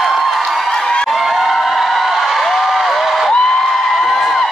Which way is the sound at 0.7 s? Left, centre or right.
Centre.